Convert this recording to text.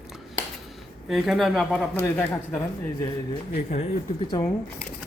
এইখানে আমি আবার আপনাদের দেখাচ্ছি, দাঁড়ান। এই যে এইখানে একটু পিছাবো।